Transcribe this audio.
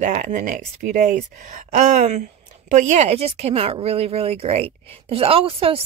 That in the next few days. But yeah, it just came out really, really great. There's also